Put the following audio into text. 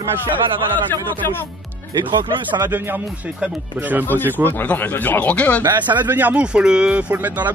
Mâcher. Avale, avale, avale, mets dans ta bouche. Et croque-le, ça va devenir mou, c'est très bon. Bah, je sais même pas c'est quoi. Attends, mais c'est dur à croquer, ouais. Bah, ça va devenir mou, faut le mettre dans la